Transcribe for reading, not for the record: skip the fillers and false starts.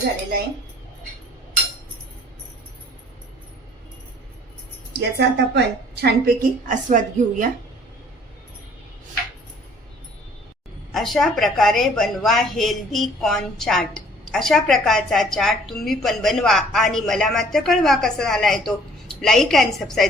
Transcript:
झालेला आहे. याचा आता आपण छानपैकी आस्वाद घेऊया. अशा प्रकारे बनवा हेल्दी कॉर्न चाट. अशा प्रकारचा चाट तुम्ही पण बनवा आणि मला मात्र कळवा कसा झाला आहे तो. Like and subscribe.